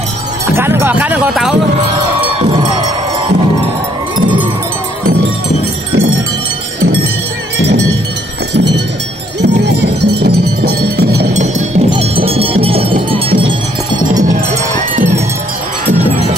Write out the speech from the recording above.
Akhan khou, akhan khou tau.